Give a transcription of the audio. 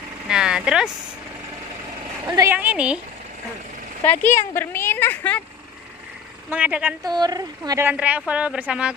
Nah, terus untuk yang ini, bagi yang berminat mengadakan tour, mengadakan travel bersama